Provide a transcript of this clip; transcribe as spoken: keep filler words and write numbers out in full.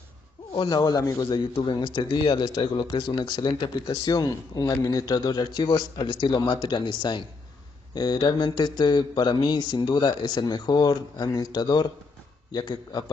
Hola, hola amigos de YouTube, en este día les traigo lo que es una excelente aplicación, un administrador de archivos al estilo Material Design. Eh, realmente este para mí sin duda es el mejor administrador, ya que